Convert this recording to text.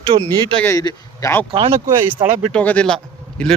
ನೀಟಾಗಿ ಇಲ್ಲಿ ಯಾವ ಕಾರಣಕ್ಕೂ ಈ ಸ್ಥಳ ಬಿಟ್ಟು ಹೋಗೋದಿಲ್ಲ. ಇಲ್ಲಿ.